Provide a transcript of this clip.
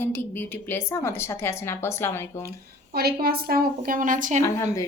Authentic beauty প্লেসে আমাদের সাথে আছেন আপু, আসসালামু আলাইকুম। ওয়ালাইকুম আসসালাম আপু, কেমন আছেন? আলহামদুলিল্লাহ।